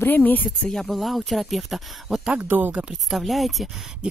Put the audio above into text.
Месяце я была у терапевта. Вот так долго, представляете?